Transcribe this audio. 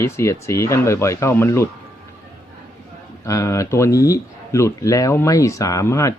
เสียดสีกันบ่อยๆเข้ามันหลุด ตัวนี้หลุดแล้วไม่สามารถ